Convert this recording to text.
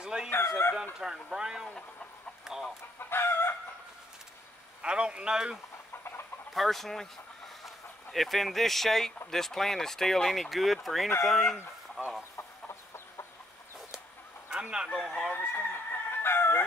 Leaves have done turned brown. I don't know personally if in this shape this plant is still any good for anything. I'm not gonna harvest them. There